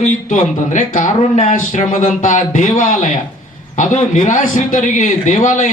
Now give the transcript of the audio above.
ಇತ್ತು ಅಂತಂದ್ರೆ ಕಾರುಣ್ಯಾಶ್ರಮದಂತಹ ದೇವಾಲಯ, ಅದು ನಿರಾಶ್ರಿತರಿಗೆ ದೇವಾಲಯ.